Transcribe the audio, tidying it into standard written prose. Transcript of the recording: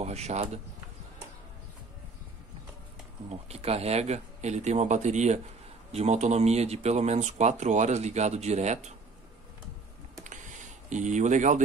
Borrachada. Que carrega, ele tem uma bateria de uma autonomia de pelo menos 4 horas ligado direto. E o legal